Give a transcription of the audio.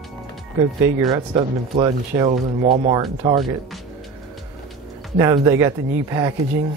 Go figure, that stuff's been flooding shelves in Walmart and Target. Now that they got the new packaging.